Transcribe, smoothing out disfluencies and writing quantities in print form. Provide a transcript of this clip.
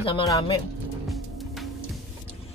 Sama rame.